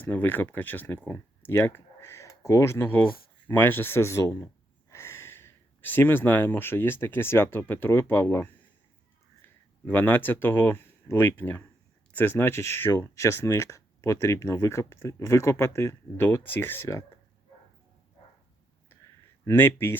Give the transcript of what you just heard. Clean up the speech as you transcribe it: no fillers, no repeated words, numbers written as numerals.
Викопка часнику, як кожного майже сезону. Всі ми знаємо, що є таке свято Петро і Павла 12 липня. Це значить, що часник потрібно викопати до цих свят. Не після.